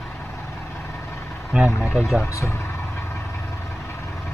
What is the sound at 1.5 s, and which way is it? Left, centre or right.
Speech, centre.